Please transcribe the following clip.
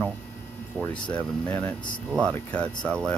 47 minutes. A lot of cuts I left.